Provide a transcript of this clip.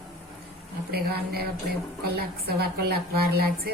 આપણે આમને આપણે કલાક સવા કલાક વાર લાગશે.